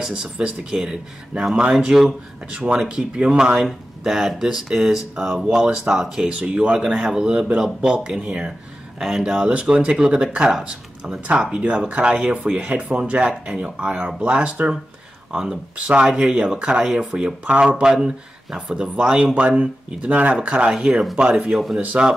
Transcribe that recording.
And sophisticated. Now, mind you, I just want to keep you in mind that this is a wallet style case, so you are going to have a little bit of bulk in here. And let's go ahead and take a look at the cutouts. On the top, you do have a cutout here for your headphone jack and your IR blaster. On the side here, you have a cutout here for your power button. Now for the volume button, you do not have a cutout here, but if you open this up,